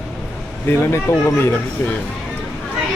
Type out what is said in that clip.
นี่แล้วในตู้ก็มีนะพี่ฟิล์ม